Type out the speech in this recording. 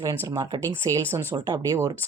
Influencer marketing, சேல்ஸ்னு சொல்லிட்டு அப்படியே ஒரு.